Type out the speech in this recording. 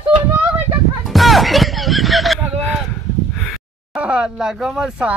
सुनो है का खाली। भगवान। लगो मत।